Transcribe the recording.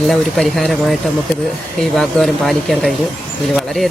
ഒരു പരിഹാരമായിട്ട് നമുക്കിത് ഈ വാഗ്ദാനം പാലിക്കാൻ കഴിഞ്ഞു. ഇതിൽ വളരെ.